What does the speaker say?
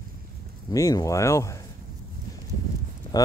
Meanwhile,